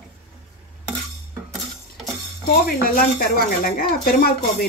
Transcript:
கோவிலெல்லாம் தருவாங்க இல்லைங்க, பெருமாள் கோவில்.